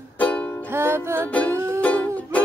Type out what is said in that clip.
Have a blue.